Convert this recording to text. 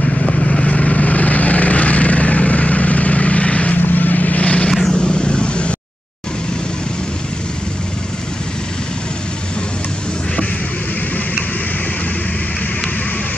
(no speech)